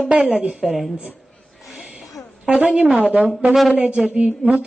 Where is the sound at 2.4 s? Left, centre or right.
Right.